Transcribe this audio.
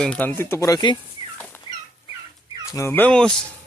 Un tantito por aquí. Nos vemos.